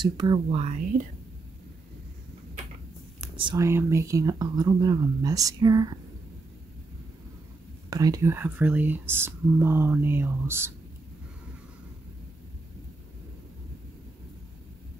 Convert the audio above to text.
Super wide. So I am making a little bit of a mess here, but I do have really small nails.